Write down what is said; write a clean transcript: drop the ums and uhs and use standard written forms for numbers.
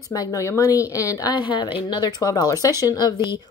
It's Magnolia Money, and I have another $12 session of the